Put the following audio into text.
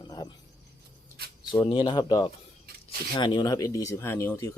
นะครับ โซนนี้นะครับดอก 15 นิ้วนะครับ SD 15 นิ้วที่